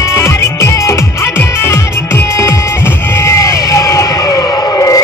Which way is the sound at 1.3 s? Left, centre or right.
Left.